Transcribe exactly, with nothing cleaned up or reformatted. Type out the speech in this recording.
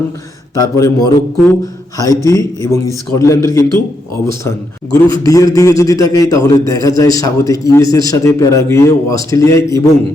তারপরে Morocco, Haiti এবং স্কটল্যান্ডের কিন্তু অবস্থান। গ্রুপ ডি এর দিকে যদি তাকাই, তাহলে দেখা যায় স্বাগতিক ইউএস এর সাথে প্যারাগুয়ে, অস্ট্রেলিয়া এবং।